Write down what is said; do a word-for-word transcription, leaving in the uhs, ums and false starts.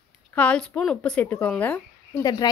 கால் spoon உப்பு சேர்த்துக்கோங்க. இந்த ட்ரை